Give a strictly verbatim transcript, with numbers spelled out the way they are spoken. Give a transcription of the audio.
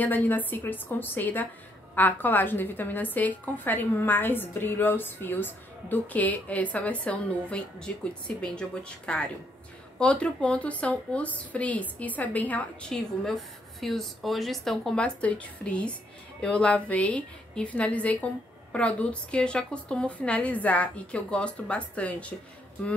Da Niina Secrets com seda, a colágeno e vitamina C, que confere mais brilho aos fios do que essa versão nuvem de Cuide-se Bem de O Boticário. Outro ponto são os frizz, isso é bem relativo. Meus fios hoje estão com bastante frizz, eu lavei e finalizei com produtos que eu já costumo finalizar e que eu gosto bastante.